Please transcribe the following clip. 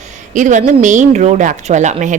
இது வந்து main road ஆக்சுவலாக.